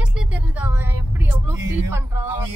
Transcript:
தெரிஞ்சுது அவன் எப்படி எவ்வளவு ஃபீல் பண்றான்.